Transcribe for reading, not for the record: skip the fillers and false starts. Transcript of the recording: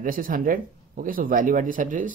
Address is 100. Okay, so value at this address.